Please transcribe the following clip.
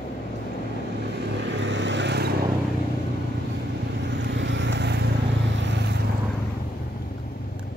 (no speech)